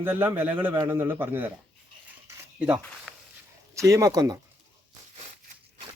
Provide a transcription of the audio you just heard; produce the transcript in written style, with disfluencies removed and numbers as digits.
എന്തെല്ലാം വിലകൾ വേണമെന്നുള്ളത് പറഞ്ഞു തരാം. ഇതാ ചീമക്കൊന്ന.